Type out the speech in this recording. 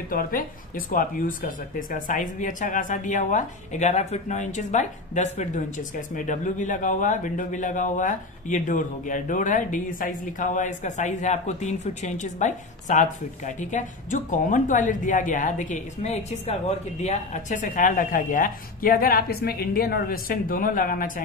तौर पे इसको आप यूज कर सकते हैं। इसका साइज भी अच्छा खासा दिया हुआ है, 11 feet 9 inches by 10 feet 2 inches का। इसमें डब्ल्यू भी लगा हुआ है, विंडो भी लगा हुआ है। ये डोर हो गया, डोर है, डी साइज लिखा हुआ है। इसका साइज है आपको 3 feet 6 inches by 7 feet का, ठीक है। जो कॉमन टॉयलेट दिया गया है, देखिए इसमें एक चीज का गौर दिया, अच्छे से ख्याल रखा गया है कि अगर आप इसमें इंडियन और वेस्टर्न दोनों लगाना चाहेंगे।